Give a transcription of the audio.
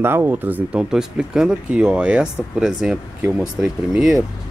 Outras. Então estou explicando aqui, ó. Esta, por exemplo, que eu mostrei primeiro,